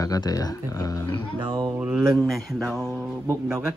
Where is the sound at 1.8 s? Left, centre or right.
Centre.